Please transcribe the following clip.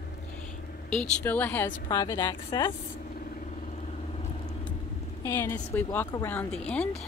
Each villa has private access. And as we walk around the end,